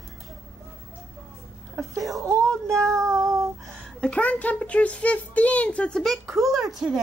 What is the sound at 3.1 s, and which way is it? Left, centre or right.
Child singing, right.